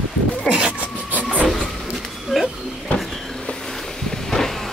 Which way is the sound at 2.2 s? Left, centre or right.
Centre.